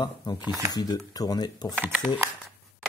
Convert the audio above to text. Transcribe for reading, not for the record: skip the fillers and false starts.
Donc il suffit de tourner pour fixer.